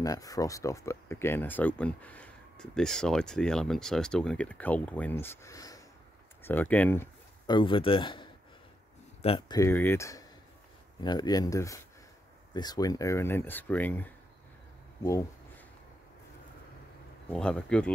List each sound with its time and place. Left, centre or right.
0.0 s speech: centre
15.0 s a sound: centre
17.3 s speech: centre